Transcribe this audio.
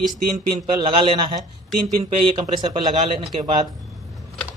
इस 3 पिन पर लगा लेना है। 3 पिन पे ये कंप्रेसर पर लगा लेने के बाद।